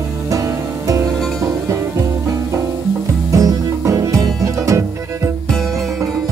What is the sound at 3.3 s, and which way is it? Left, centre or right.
Music, right.